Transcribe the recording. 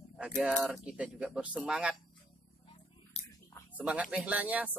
Agar kita juga bersemangat. Semangat rehlanya.